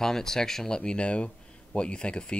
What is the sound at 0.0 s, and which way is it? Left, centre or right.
Speech, centre.